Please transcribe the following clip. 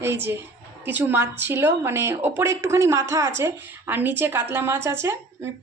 এই যে কিছু মাছ ছিল, মানে ওপরে একটুখানি মাথা আছে আর নিচে কাতলা মাছ আছে।